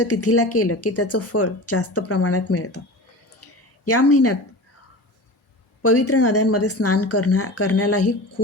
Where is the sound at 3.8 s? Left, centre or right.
Left.